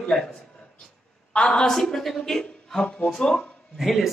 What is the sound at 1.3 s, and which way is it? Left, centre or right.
Speech, centre.